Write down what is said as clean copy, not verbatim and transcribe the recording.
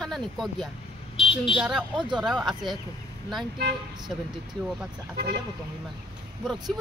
Sanani kok ya. Chwng jara o jora o achaiya kho, 1973 o baksa achaiya bo tongwi mano. Borok sibo.